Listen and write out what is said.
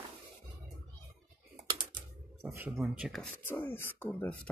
Zawsze byłem ciekaw, co jest kurde w